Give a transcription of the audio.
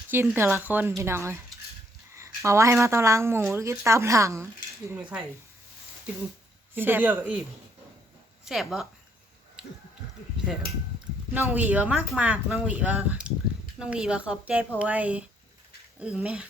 กินแต่ละคนพี่น้องเอ้ย มาว่าให้มาตอนล้างหมูกินตามหลัง กินไม่ไข่ กินตัวเดียวก็อิ่ม แซ่บบ่ แถม น้องหวีว่ามากมากน้องหวีว่าขอบใจเพราะว่า อึ่งแม่